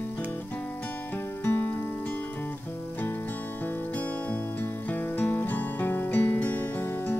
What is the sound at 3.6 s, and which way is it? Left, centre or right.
Music, left.